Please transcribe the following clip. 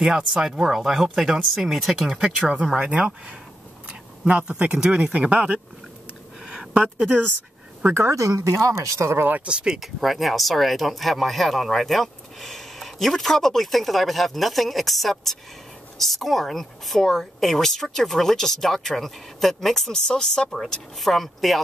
The outside world. I hope they don't see me taking a picture of them right now. Not that they can do anything about it. But it is regarding the Amish that I would like to speak right now. Sorry, I don't have my hat on right now. You would probably think that I would have nothing except scorn for a restrictive religious doctrine that makes them so separate from the